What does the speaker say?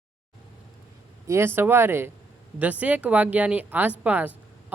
એ સવારે દસેક વાગ્યાની આસપાસ.